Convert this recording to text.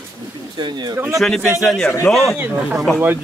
Пенсионер. Еще не пенсионер, но...